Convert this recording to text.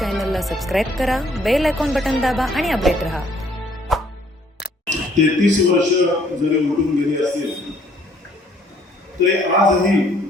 चॅनलला सबस्क्राईब करा, bell icon button दाबा आणि अपडेट रहा. 33 वर्ष जरी उलटून गेली असतील तरी आजही.